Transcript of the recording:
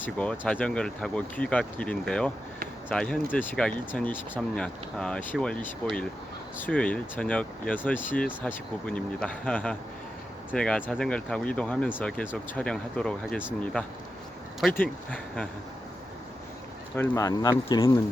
마치고 자전거를 타고 귀갓길인데요. 자, 현재 시각 2023년 10월 25일 수요일 저녁 6시 49분입니다. 제가 자전거를 타고 이동하면서 계속 촬영하도록 하겠습니다. 화이팅! 얼마 안 남긴 했는데.